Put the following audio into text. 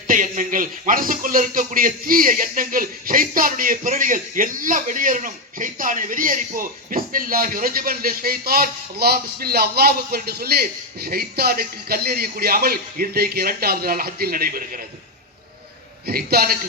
எண்ணங்கள், மனசுக்குள்ள இருக்கக்கூடிய தீய எண்ணங்கள், ஷைத்தானுடைய பிறவிகள் எல்லாம் வெளியேறணும். ஷைத்தானை வெளியேறிப்போ. பிஸ்மில்லாஹி ரஜபன் ஷைத்தான், அல்லாஹ் பிஸ்மில்லாஹ் அல்லாஹ் அக்பர் என்று சொல்லி ஷைத்தானுக்கு கல்லெறியக்கூடிய அமல் இன்றைக்கு இரண்டாவது நாள் ஹஜ்ஜில் நடைபெறுகிறது. ஷைத்தானுக்கு.